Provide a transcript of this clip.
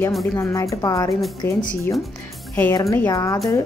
മുടി നന്നായിട്ട് പാറി നിൽക്കുകയും ചെയ്യും. ഹെയറിന് യാതൊരു